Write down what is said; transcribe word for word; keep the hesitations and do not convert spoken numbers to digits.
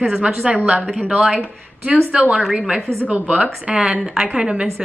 Because as much as I love the Kindle, I do still want to read my physical books, and I kind of miss it.